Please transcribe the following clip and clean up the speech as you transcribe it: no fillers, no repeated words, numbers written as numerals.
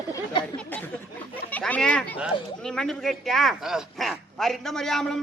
சரி. சாமி, நீ மன்னிப்பு கேட்டியா? அறிந்த மறியாமலும்.